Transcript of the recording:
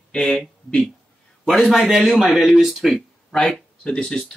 A, B. What is my value? My value is 3, right? So this is 3.